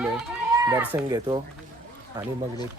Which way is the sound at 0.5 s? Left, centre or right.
Centre.